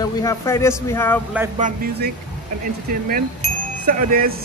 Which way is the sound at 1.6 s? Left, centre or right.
Right.